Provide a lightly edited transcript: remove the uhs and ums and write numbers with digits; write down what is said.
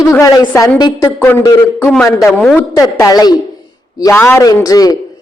சந்தித்துக் கொண்டிருக்கும் அந்த மூத்த தலை யார் என்று.